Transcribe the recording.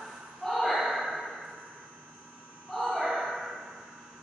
Over. Over.